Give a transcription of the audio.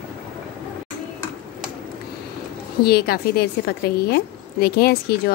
ये काफ़ी देर से पक रही है। देखें इसकी जो।